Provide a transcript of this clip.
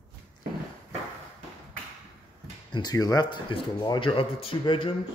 And to your left is the larger of the two bedrooms.